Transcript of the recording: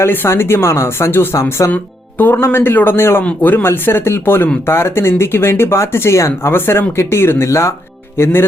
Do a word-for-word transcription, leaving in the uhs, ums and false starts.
സാന്നിധ്യമാണ് സഞ്ജു സാംസൺ. ടൂർണമെന്റിലുടനീളം ഒരു മത്സരത്തിൽ പോലും താരത്തിന് ഇന്ത്യക്ക് വേണ്ടി ബാറ്റ് ചെയ്യാൻ അവസരം കിട്ടിയിരുന്നില്ല. എന്നിരുന്നാലും.